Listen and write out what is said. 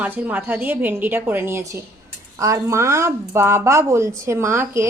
মাছের মাথা দিয়ে ভেন্ডিটা করে নিয়েছি। আর মা বাবা বলছে মাকে।